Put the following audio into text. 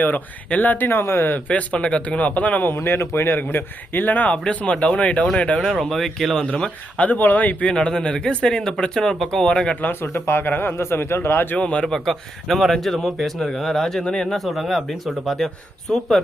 வரும். எல்லாத்தையும் நாம ஃபேஸ் பண்ண கற்றுக்கணும். அப்போ தான் நம்ம முன்னேறி போயினே இருக்க முடியும். இல்லைனா அப்படியே சும்மா டவுன் ஆகி டவுன் ஆகி டவுன் ஆகி ரொம்பவே கீழே வந்துடும். அது போல தான் இப்பயும் நடந்துன்னு இருக்கு. சரி, இந்த பிரச்சனை ஒரு பக்கம் ஓரம் கட்டலாம்னு சொல்லிட்டு பார்க்குறாங்க. அந்த சமயத்தில் ராஜுவும் மறுபக்கம் நம்ம ரஞ்சிதமும் பேசினு இருக்காங்க. ராஜேந்திரன் என்ன சொல்றாங்க அப்படின்னு சொல்லிட்டு பார்த்தீங்கன்னா, சூப்பர்.